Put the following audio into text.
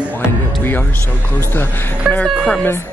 We are so close to Merry Christmas.